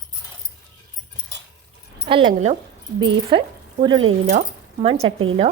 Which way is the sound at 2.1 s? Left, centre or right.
Right.